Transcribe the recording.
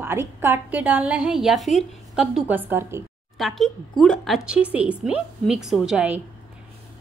बारीक काट के डालना है या फिर कद्दूकस करके, ताकि गुड़ अच्छे से इसमें मिक्स हो जाए।